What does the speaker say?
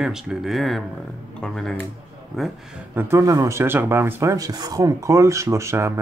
שליליים, כל מיני. זה. נתון לנו שיש ארבעה מספרים שסכום כל שלושה.